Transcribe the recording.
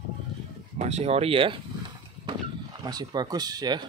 Masih ori ya. Masih bagus ya.